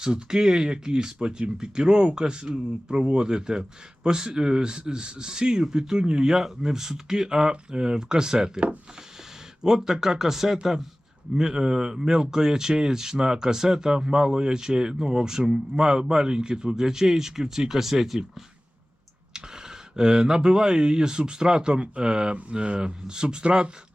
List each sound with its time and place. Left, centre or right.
0.0 s speech: centre
9.6 s speech: centre
20.0 s speech: centre